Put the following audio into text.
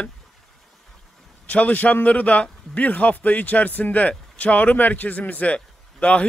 Çalışanları da bir hafta içerisinde çağrı merkezimize dahil.